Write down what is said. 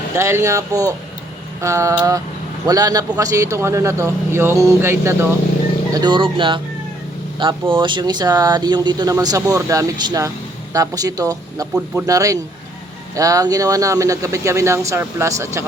Dahil nga po, wala na po kasi itong ano na to, yung guide na to, nadurog na. Tapos yung isa, yung dito naman sa bore, damage na. Tapos ito, napudpud na rin. Kaya ang ginawa namin, nagkabit kami ng surplus at saka